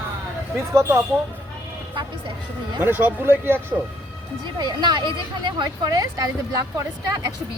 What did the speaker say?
Piece কত আপু? Per piece 100 ভাইয়া। মানে সবগুলোই কি 100? জি ভাইয়া, না, এই যেখানে হোয়াইট ফরেস্ট আর এই যে ব্ল্যাক ফরেস্টটা 120।